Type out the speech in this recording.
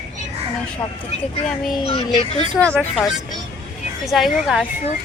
মানে সব দিক থেকেই আমি লেটুসও আবার ফার্স্ট। তো যাই হোক, আসুক।